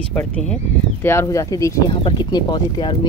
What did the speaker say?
पड़ते हैं, तैयार हो जाते हैं। देखिए यहाँ पर कितने पौधे तैयार हुए।